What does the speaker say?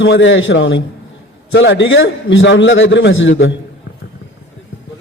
मध्ये आहे श्रावणी. चला ठीक आहे, मी श्रावणीला काहीतरी मेसेज देतोय.